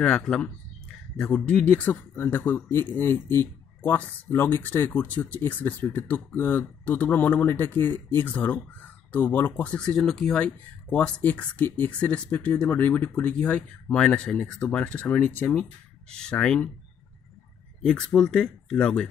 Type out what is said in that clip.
রাখলাম। দেখো D dx of, দেখো এই কস লগ এক্সটাকে করছি হচ্ছে এক্স রেসপেক্টে, তো তোমরা মনে মনে এটাকে এক্স ধরো। তো বলো কস এক্সের জন্য কী হয়? কস এক্সকে এক্সের রেসপেক্টে যদি আমরা ডেরিভেটিভ করি কী হয়? Minus sine x. তো মাইনাসটা সামনে নিচ্ছি আমি, সাইন এক্স বলতে লগ।